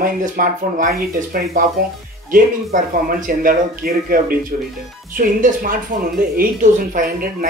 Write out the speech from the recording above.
இந்த smart phone வாங்கி test பண்ணி பார்ப்போம், கேமிங் பர்ஃபார்மன்ஸ் எந்த அளவுக்கு இருக்குது அப்படின்னு சொல்லிட்டு. ஸோ இந்த ஸ்மார்ட் ஃபோன் வந்து 8500.